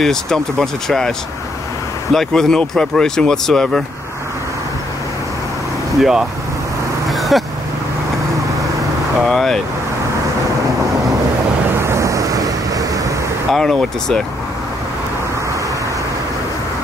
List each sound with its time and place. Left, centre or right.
0.0 s speech: centre
2.1 s speech: centre
5.9 s speech: centre
7.1 s vehicle: centre
9.2 s vehicle: centre
11.8 s vehicle: right
13.5 s speech: centre